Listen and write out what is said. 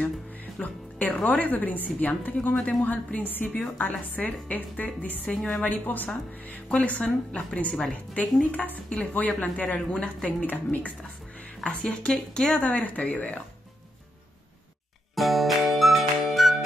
Los errores de principiante que cometemos al principio al hacer este diseño de mariposa, cuáles son las principales técnicas y les voy a plantear algunas técnicas mixtas. Así es que quédate a ver este video.